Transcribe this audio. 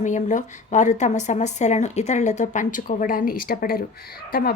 సమయంలో వారు తమ సమస్యలను ఇతరులతో పంచుకోవడాన్ని ఇష్టపడరు. తమ.